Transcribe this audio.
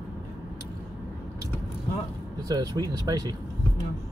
It's sweet and spicy. Yeah.